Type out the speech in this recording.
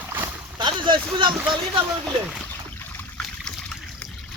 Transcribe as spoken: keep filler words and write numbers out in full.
তাতে যাই সুজা জালি জাল দিলে।